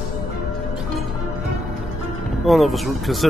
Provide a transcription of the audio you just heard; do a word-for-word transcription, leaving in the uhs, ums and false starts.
I don't know if it's considered.